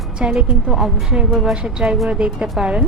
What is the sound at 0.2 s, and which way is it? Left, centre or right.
Speech, right.